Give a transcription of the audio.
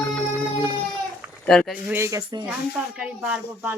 তরকারি হয়ে গেছে। এখন তরকারি বাড়বো।